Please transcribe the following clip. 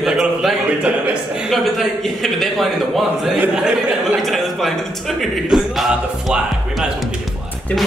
They got a few Louis Taylors. No, but they're playing in the ones. Louis Taylor's playing in the twos. The flag. We may as well pick a flag. Didn't we